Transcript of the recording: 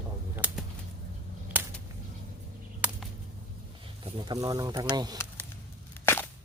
ออกครับ ครับนี่ครับนอนหนึ่งทางใน